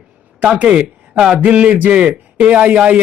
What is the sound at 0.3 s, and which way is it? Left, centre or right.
Speech, right.